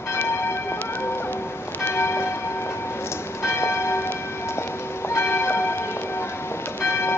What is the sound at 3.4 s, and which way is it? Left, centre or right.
Church bell, left.